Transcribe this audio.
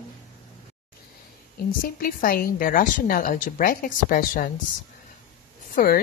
In simplifying the rational algebraic expressions, first,